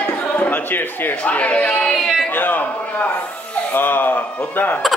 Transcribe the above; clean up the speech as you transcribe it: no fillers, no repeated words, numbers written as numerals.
Oh, cheers, cheers, cheers. Inom. Ah, huwag na.